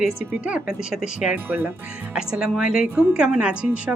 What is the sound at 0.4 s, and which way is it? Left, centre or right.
A woman's voice, centre.